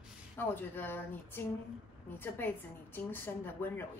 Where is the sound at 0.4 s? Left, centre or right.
Centre.